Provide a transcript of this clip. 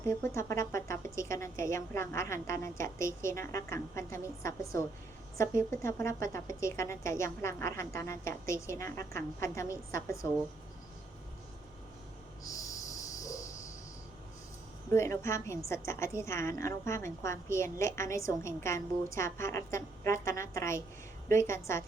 Sabbe buddhā balappattā paccekānañca yaṃ balaṃ arahantānañca tejena rakkhaṃ bandhāmi sabbaso. Sabbe buddhā balappattā paccekānañca yaṃ balaṃ arahantānañca tejena rakkhaṃ bandhāmi sabbaso. ด้วยอานุภาพแห่งสัจจะอธิษฐาน อานุภาพแห่งความเพียร และอานิสงส์แห่งการบูชาพระรัตนตรัย ด้วยการสาธ